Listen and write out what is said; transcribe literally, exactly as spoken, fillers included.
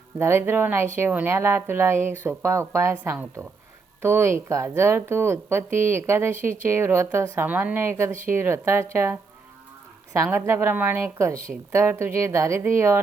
दारिद्र्य नाहीसे होण्याला तुला एक सोपा उपाय सांगतो, तो ऐका. जर तू उत्पत्ती एकादशीचे व्रत सामान्य एकादशी व्रताच्या सांगितल्याप्रमाणे करशील तर तुझे दारिद्र्य.